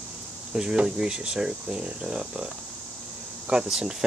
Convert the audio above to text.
It was really greasy. I started cleaning it up, but got this in.